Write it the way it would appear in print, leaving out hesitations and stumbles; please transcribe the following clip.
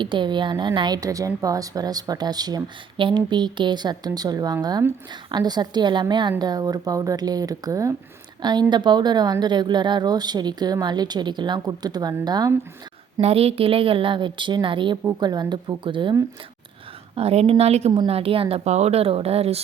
தேவையான nitrogen, phosphorus, potassium, NPK சத்துன்னு சொல்லுவாங்க. அந்த சத்து எல்லாமே அந்த ஒரு பவுடர்லேயே இருக்குது. இந்த பவுடரை வந்து ரெகுலராக ரோஸ் செடிக்கு, மல்லி செடிக்கெல்லாம் கொடுத்துட்டு வந்தால் நிறைய கிளைகள்லாம் வச்சு நிறைய பூக்கள் வந்து பூக்குது. 2 நாளைக்கு முன்னாடி அந்த பவுடரோட.